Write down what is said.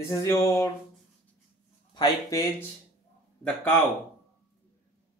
This is your 5 page, The Cow.